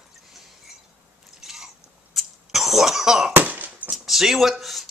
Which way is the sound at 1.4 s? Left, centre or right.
Centre.